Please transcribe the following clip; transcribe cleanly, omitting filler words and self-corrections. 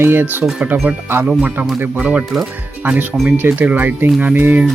नाही आहेत. सो फटाफट आलो मठामध्ये, बरं वाटलं. आणि स्वामींच्या इथे लाईटिंग आणि.